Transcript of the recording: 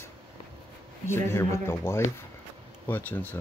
Sitting here with the wife, watching some.